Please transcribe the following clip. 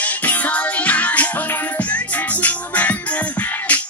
It's all in my head. I wanna thank you too, baby.